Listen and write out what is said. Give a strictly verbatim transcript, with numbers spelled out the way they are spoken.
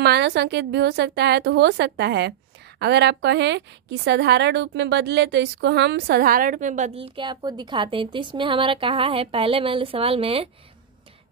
मानव संकेत भी हो सकता है, तो हो सकता है। अगर आप कहें कि साधारण रूप में बदले तो इसको हम साधारण में बदल के आपको दिखाते हैं। तो इसमें हमारा कहा है पहले वाले सवाल में।